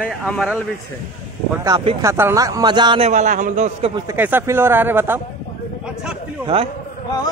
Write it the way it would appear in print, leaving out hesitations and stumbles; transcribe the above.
अमरल बीच है और काफी खतरनाक मजा आने वाला है। हम दोस्त को पूछते कैसा फील हो रहा है रे, बताओ। अच्छा फील हो रहा है।